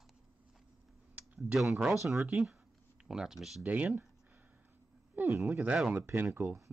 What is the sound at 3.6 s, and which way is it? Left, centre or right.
Speech, right.